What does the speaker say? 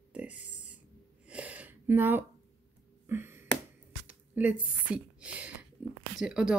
This. Now let's see the other.